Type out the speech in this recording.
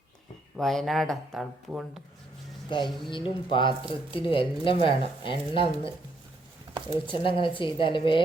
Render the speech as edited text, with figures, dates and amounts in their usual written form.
വയനാടാ തണുപ്പ് കൊണ്ട് കയ്യിലും പാത്രത്തിലും എല്ലാം വേണം എണ്ണ. ഒന്ന് വെളിച്ചെണ്ണ അങ്ങനെ ചെയ്താൽ.